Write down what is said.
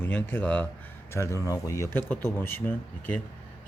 형태가 잘 늘어나고, 이 옆에 꽃도 보시면 이렇게.